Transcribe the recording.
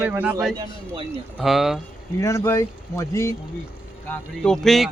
વનાભાઈ. હા. કિરણભાઈ મોજી. તોફિક.